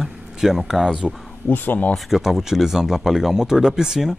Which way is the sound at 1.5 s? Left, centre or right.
Left.